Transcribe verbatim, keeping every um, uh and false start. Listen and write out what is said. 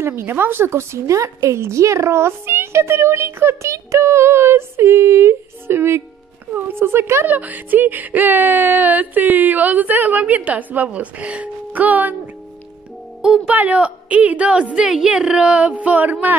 La mina, vamos a cocinar el hierro. Sí, ya tengo un lingotito. Sí, se me... Vamos a sacarlo. Sí, eh, sí, vamos a hacer herramientas. Vamos. Con un palo y dos de hierro forma.